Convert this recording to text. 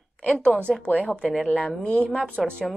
Entonces puedes obtener la misma absorción.